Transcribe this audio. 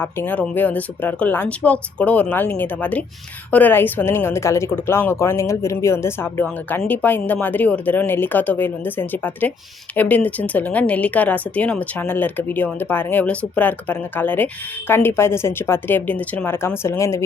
சாப்பிட்டிங்கன்னா ரொம்பவே வந்து சூப்பராக இருக்கும். லஞ்ச் பாக்ஸ் கூட ஒரு நாள் நீங்கள் இந்த மாதிரி ஒரு ரைஸ் வந்து நீங்கள் வந்து கிளறி கொடுக்கலாம். உங்கள் குழந்தைங்கள் விரும்பி வந்து சாப்பிடுவாங்க. கண்டிப்பாக இந்த மாதிரி ஒரு தடவை நெல்லிக்காய் துவையல் வந்து செஞ்சு பார்த்துட்டு எப்படி இருந்துச்சுன்னு சொல்லுங்கள். நெல்லிக்காய் ரசத்தையும் நம்ம சேனலில் இருக்க வீடியோ வந்து பாருங்கள். எவ்வளோ சூப்பராக இருக்குது பாருங்கள் கலரு. கண்டிப்பாக இதை செஞ்சு பார்த்துட்டு எப்படி இருந்துச்சுன்னு மறக்காமல் சொல்லுங்கள். இந்த.